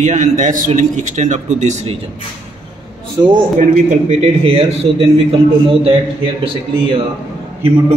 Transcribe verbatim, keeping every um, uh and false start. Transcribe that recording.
And that swelling extend up to this region. So when we palpated here, so then we come to know that here basically uh, hematoma.